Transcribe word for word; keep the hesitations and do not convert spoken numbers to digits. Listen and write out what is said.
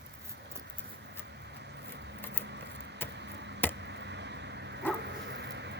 (no speech)